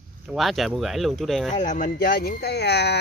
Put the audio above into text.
Quá trời bộ rễ luôn chú đen ơi. Hay là mình chơi những cái.